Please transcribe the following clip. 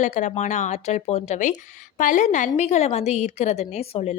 மங்களகரமான ஆற்றல் போன்றவை பல நன்மைகளை வந்து ஈர்க்கிறதுன்னே சொல்லலாம்.